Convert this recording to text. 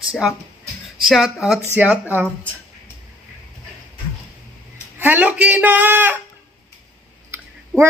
Shout out, shout out. Hello, Kino! Where